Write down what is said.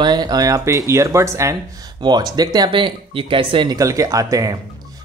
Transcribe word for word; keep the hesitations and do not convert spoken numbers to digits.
यहाँ पे earbuds and watch. देखते हैं यहाँ पे ये कैसे निकल के आते हैं।